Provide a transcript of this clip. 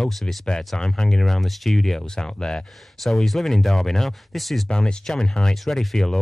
Most of his spare time hanging around the studios out there. So he's living in Derby now. This is his band, it's Jammin Heights, Ready for Your Love.